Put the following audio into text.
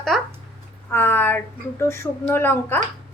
আর দুটো শুকনো লঙ্কা।